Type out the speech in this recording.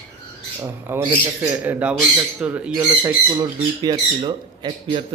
আমাদের কাছে double factor yellow side কোনোর দুই পেয়ার ছিল, এক পেয়ার তো।